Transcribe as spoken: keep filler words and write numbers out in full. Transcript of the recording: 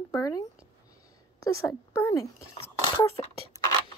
Burning. This side burning. It's perfect.